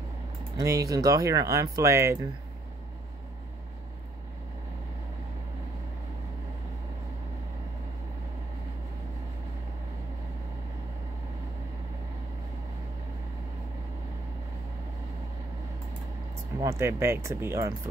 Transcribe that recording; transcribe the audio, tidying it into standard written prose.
And then you can go here and unflatten. I want that back to be unflattened.